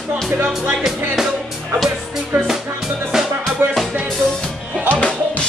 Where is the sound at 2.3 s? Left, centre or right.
Right.